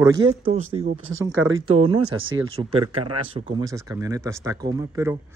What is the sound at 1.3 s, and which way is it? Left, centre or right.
Speech, right.